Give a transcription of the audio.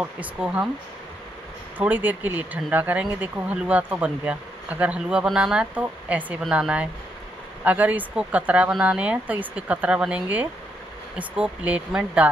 और इसको हम थोड़ी देर के लिए ठंडा करेंगे। देखो हलवा तो बन गया। अगर हलवा बनाना है तो ऐसे बनाना है, अगर इसको कतरा बनाने हैं तो इसके कतरा बनेंगे। इसको प्लेट में डाल।